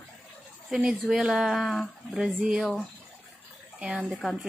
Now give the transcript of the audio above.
Venezuela, Brazil, and the country.